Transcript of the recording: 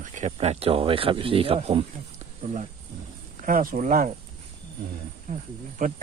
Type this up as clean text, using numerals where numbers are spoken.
แคปหน้าจอไว้ครับ FC ครับผม ตัวหลัก50ล่าง เพิ่น